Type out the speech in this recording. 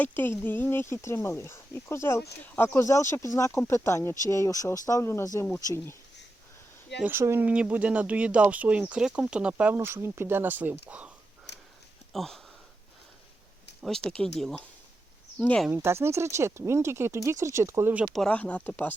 Тих дійних і три малих. І козел. А козел ще під знаком питання, чи я його ще оставлю на зиму, чи ні. Якщо він мені буде надоїдав своїм криком, то напевно, що він піде на сливку. О. Ось таке діло. Ні, він так не кричить. Він тільки тоді кричить, коли вже пора гнати пасту.